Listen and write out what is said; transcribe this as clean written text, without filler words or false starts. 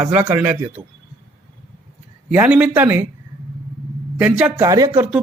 साजरा करण्यात येतो. या निमित्ताने त्यांच्या कार्यकर्तृत्व.